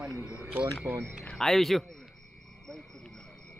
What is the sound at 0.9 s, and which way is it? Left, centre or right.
Speech, right.